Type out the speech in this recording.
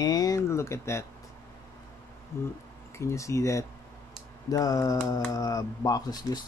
And look at that. Can you see that? The box is just